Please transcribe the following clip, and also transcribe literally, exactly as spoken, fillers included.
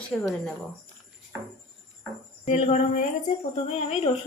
পরিষ্কার করে নেব। তেল গরম হয়ে গেছে, প্রথমে আমি রসুন।